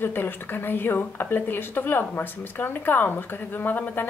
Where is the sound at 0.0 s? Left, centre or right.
Left.